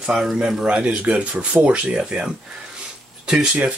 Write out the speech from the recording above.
If I remember right, is good for 4 CFM. 2 CFM.